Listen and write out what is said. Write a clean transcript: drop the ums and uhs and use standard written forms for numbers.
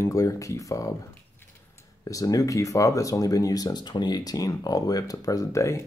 Engler key fob. It's a new key fob that's only been used since 2018, all the way up to present day.